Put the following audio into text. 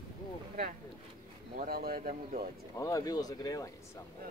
Bravo. Moralo je da mu dođe. Ono je bilo zagrevanje samo.